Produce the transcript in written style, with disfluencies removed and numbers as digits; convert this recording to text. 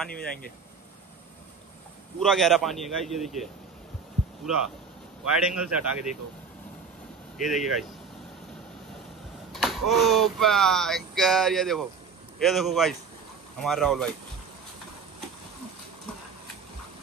पानी में जाएंगे। पूरा गहरा पानी है गाइस, ये देखिए पूरा वाइड एंगल से हटा के देखो, ये देखिए गाइस, ओ भयंकर, ये देखो गाइस हमारे राहुल भाई।